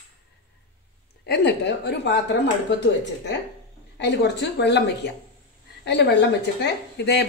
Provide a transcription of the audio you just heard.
എന്നിട്ട് ഒരു പാത്രം അടുപ്പത്ത് വെച്ചിട്ട് അതിൽ കുറച്ച് വെള്ളം വയ്ക്കുക. അതിൽ വെള്ളം വെച്ചിട്ട് ഇതേ.